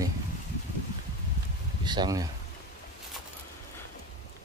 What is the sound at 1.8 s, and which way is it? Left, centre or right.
Speech, centre.